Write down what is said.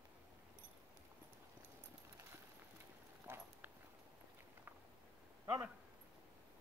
Norman.